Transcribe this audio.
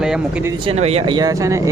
અહીંયા મૂકી દીધી છે ને અહીંયા છે ને.